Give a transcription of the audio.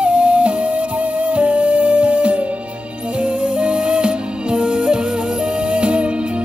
(no speech)